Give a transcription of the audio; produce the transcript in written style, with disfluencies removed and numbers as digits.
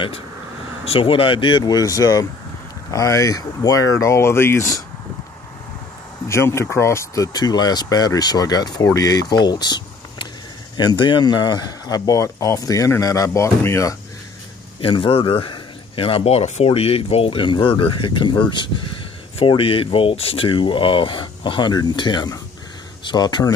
So what I did was I wired all of these, jumped across the two last batteries, so I got 48 volts. And then I bought off the internet, I bought me a inverter, and I bought a 48 volt inverter. It converts 48 volts to 110. So I'll turn